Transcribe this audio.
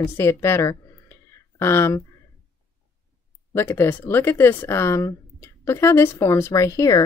Can see it better. Look at this. Look at this. Look how this forms right here.